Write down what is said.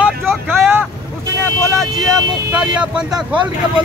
जो खाया उसने बोला जी है मुख्तारिया, बंदा खोल के बोल।